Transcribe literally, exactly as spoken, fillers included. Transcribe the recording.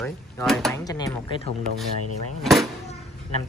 Rồi bán cho anh em một cái thùng đồ nghề này bán năm.